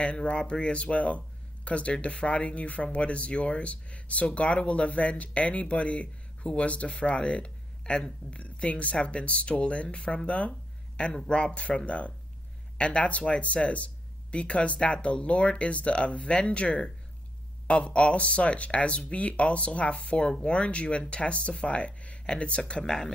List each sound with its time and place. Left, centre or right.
0.0 s speech: left
11.2 s speech: left
22.8 s speech: centre